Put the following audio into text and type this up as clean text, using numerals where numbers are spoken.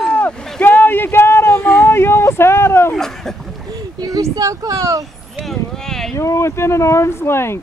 Go, you got him! Oh, you almost had him! You were so close. Yeah, right. You were within an arm's length.